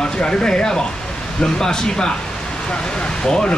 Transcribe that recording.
这个你欲虾仔无？200、400，无。